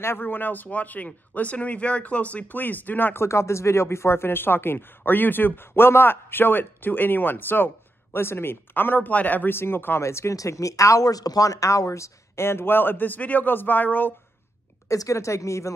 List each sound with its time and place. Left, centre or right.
0.0 s speech: left
3.2 s speech: left
9.1 s speech: left
9.5 s speech: left
10.0 s speech: left
14.9 s speech: left